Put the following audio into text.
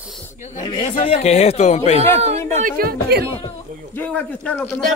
¿Qué es esto, don Pey? No, yo quiero. Yo igual que usted, lo que no.